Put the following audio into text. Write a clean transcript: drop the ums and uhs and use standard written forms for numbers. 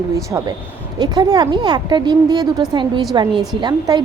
হবে। এখানে আমি একটা ডিম দিয়ে দুটো স্যান্ডউইচ বানিয়েছিলাম, তাই।